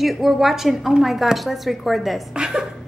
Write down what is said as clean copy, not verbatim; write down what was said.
We're watching, oh my gosh, let's record this.